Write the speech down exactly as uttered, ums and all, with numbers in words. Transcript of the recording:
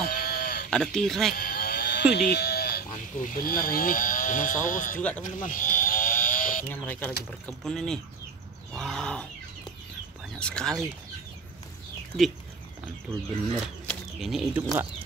Ada T-Rex. Widih, mantul bener ini. Dinosaurus juga teman-teman. Sepertinya mereka lagi berkebun ini. Wow, banyak sekali. Di, mantul bener. Ini hidup nggak?